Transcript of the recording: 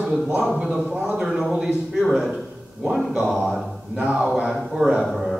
With love with the Father and the Holy Spirit, one God, now and forever.